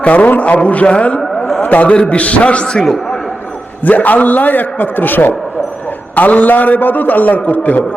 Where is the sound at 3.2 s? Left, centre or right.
Centre.